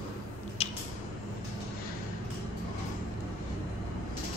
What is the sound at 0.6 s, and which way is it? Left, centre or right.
Squish, centre.